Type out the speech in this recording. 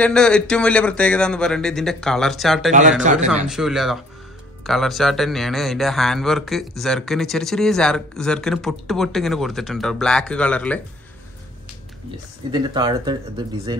ഇതിന്റെ ഏറ്റവും വലിയ പ്രത്യേകത എന്ന് പറയുന്നത് ഇതിന്റെ കളർ ചാർട്ട് തന്നെയാണ്. ഒരു സംശയമില്ലാതാ കളർ ചാർട്ട് തന്നെയാണ്. അതിന്റെ ഹാൻഡ് വർക്ക് ജെർക്കിന് ചെറിയ ചെറിയ ജെർക്കിന് പൊട്ട് പൊട്ട് ഇങ്ങനെ കൊടുത്തിട്ടുണ്ട് ബ്ലാക്ക് കളറിൽ. ഇതിന്റെ താഴത്തെ ഡിസൈൻ.